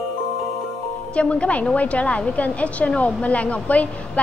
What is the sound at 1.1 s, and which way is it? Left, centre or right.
A woman's voice, left.